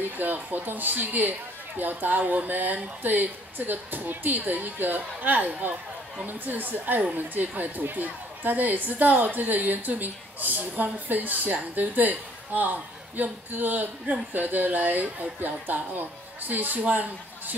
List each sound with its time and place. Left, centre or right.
0.0 s a woman's voice: right